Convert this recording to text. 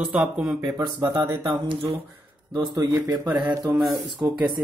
दोस्तों आपको मैं पेपर्स बता देता हूँ। जो दोस्तों ये पेपर है तो मैं इसको कैसे